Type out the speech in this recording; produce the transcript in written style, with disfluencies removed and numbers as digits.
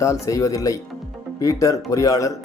செய்வதில்லை. பீட்டர் பொறியாளர்.